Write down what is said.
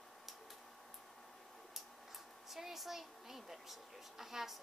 Seriously? I need better scissors. I have scissors.